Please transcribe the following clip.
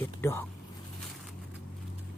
จ็ดดอก